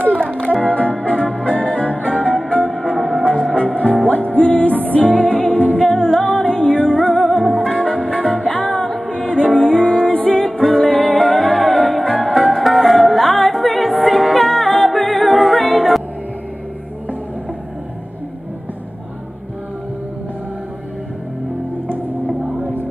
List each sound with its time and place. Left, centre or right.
0.4 s music: left
2.7 s music: centre
3.5 s music: left
6.0 s music: centre
6.4 s music: left
7.4 s music: centre
7.8 s music: left
8.7 s music: centre
9.1 s music: centre
10.3 s music: centre